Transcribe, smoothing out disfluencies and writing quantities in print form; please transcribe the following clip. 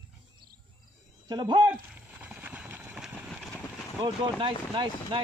चलो भाग। Good good, nice nice nice.